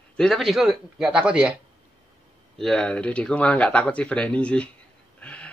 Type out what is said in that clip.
Jadi tapi Diko nggak takut ya? Ya, jadi Diko malah nggak takut sih, berani sih.